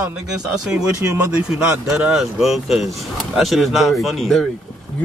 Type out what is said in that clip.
Nigga, stop saying word to your mother if you're not dead ass, bro, cause that shit is not funny. Derek, you